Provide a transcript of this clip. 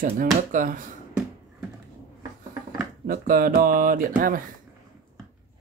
Chuyển sang nấc đo điện áp này.